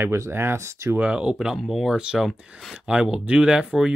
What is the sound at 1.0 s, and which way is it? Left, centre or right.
Speech, right.